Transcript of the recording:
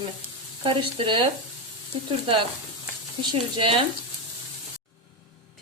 Karıştırıp bir tur daha pişireceğim.